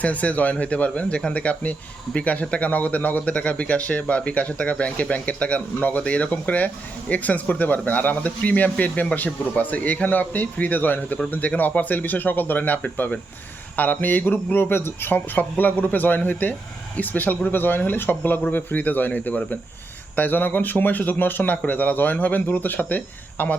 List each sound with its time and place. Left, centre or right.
0.0 s speech: left